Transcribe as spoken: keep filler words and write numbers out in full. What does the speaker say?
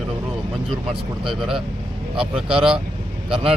ಅವರು ಮಂಜೂರು ಮಾಡಿಸ್ಕೊಡ್ತಾ ಇದ್ದಾರೆ. ಆ ಪ್ರಕಾರ ಕರ್ನಾಟಕ.